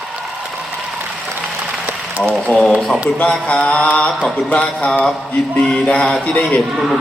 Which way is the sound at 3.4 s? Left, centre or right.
Left.